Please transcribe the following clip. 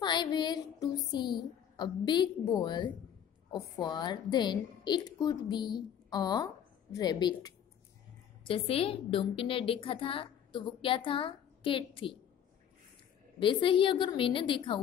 I were to see a big ball of fur, then it could be a rabbit. जैसे donkey ने देखा था तो वो क्या था? कैट थी। वैसे ही अगर मैंने देखा।